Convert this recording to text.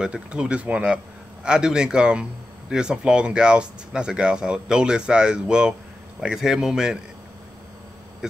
But to conclude this one up, I do think there's some flaws in Gyaos, not the Gyaos, Dolliv side as well. Like his head movement is